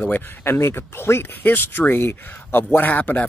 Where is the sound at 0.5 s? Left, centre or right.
Left.